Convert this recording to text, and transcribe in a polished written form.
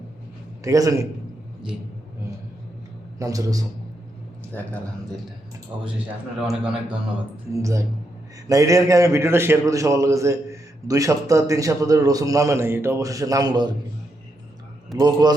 ঠিক আছে নি? জি। নামছে রসুন। যাক আলহামদুলিল্লাহ, অবশেষে আপনারা অনেক অনেক ধন্যবাদ। যাক, না এটাই আর কি, আমি ভিডিওটা শেয়ার করতে সবার লগে যে 2 সপ্তাহ 3 সপ্তাহ ধরে রসুন নামে নাই, এটা অবশেষে নামলো আর কি। লোকও।